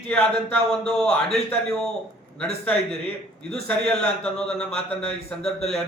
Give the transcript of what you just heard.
ರೀತಿಯಾದಂತ ಒಂದು ಆಡಳಿತ ನೀವು ನಡೆಸ್ತಾ ಇದ್ದೀರಿ, ಇದು ಸರಿಯಲ್ಲ ಅಂತ ಅನ್ನೋದನ್ನ ಮಾತನ್ನ ಈ ಸಂದರ್ಭದಲ್ಲಿ.